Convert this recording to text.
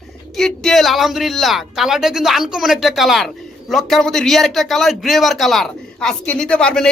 কি টেল, আলহামদুলিল্লাহ। কালারটা কিন্তু আনকমন একটা কালার, লক্ষার মধ্যে রিয়ার একটা কালার, গ্রেভার কালার। আজকে নিতে পারবেন।